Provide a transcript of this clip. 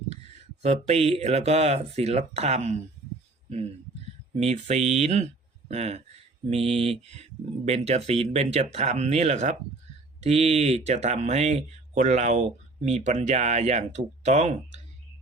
สติแล้วก็ศีลธรรม มีศีล มีเบญจศีลเบญจธรรมนี่แหละครับ ที่จะทำให้คนเรามีปัญญาอย่างถูกต้อง